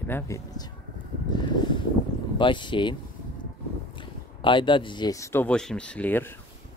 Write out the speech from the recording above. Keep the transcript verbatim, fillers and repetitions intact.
Да, видите? Бассейн. Айдат здесь сто восемьдесят лир.